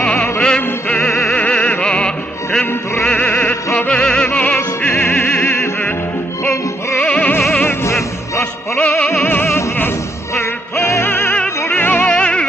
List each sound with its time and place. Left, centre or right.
0.0 s music: centre
3.3 s music: left
3.9 s music: centre
4.6 s opera: left
7.0 s music: centre
7.6 s music: left
8.7 s music: centre
9.2 s music: left
11.3 s music: left
12.1 s music: centre